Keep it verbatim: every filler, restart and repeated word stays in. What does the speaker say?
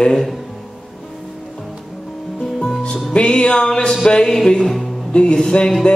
So be honest, baby, do you think that?